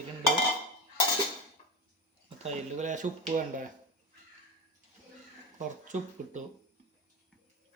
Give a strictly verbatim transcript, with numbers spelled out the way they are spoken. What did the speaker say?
ഉണ്ട്. തൈരിൽ ലേശം ഉപ്പ് വേണ്ടേ? കുറച്ച് ഉപ്പിട്ടു.